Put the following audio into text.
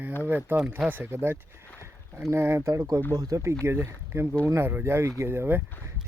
હવે 3 થશે કદાચ. અને તડકો બહુ તપી ગયો છે, કેમ કે ઉનાળો જ આવી ગયો છે હવે.